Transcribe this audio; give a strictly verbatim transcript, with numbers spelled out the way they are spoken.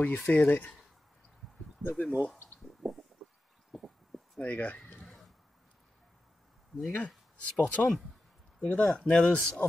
You feel it a little bit more. There you go. There you go. Spot on. Look at that. Now there's, I've